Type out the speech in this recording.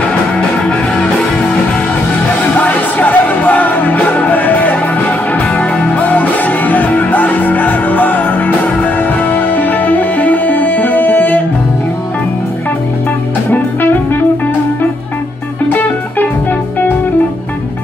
Everybody's got everyone got away. Oh, see, everybody's got everyone got away.